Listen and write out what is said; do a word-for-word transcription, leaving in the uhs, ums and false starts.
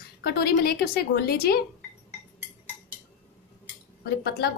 कटोरी में लेके उसे घोल लीजिए और एक पतला।